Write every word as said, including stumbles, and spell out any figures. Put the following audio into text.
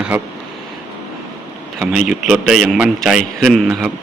นะครับ ทำให้หยุดรถได้อย่างมั่นใจขึ้นนะครับ